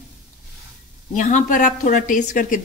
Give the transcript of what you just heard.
यहाँ पर आप थोड़ा टेस्ट करके।